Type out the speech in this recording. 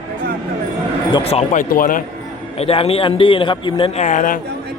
ยก2ปล่อยตัวนะ ไอ้แดงนี่แอนดี้นะครับอิมเนนแอร์นะ